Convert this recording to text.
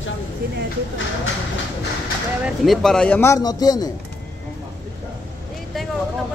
Sí necesito. Voy a ver si Ni para llamar no tiene. Sí, tengo uno.